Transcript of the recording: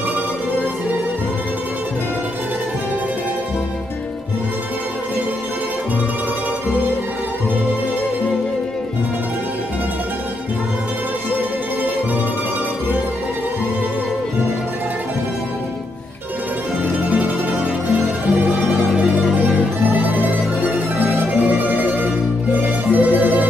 (no speech)